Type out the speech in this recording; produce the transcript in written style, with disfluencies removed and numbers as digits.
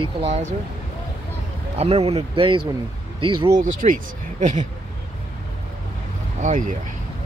Equalizer. I remember when the days when these ruled the streets. Oh yeah.